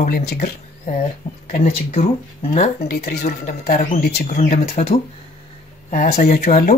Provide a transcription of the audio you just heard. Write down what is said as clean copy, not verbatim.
Problem ችግር ከነ ችግሩ እና እንዴት resolve እንደምታደርጉ፣ እንዴት ችግሩን እንደምትፈቱ አሳያችኋለሁ።